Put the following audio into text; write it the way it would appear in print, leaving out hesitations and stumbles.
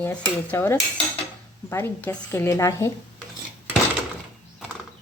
असं याच्यावरच बारीक गॅस केलेला आहे.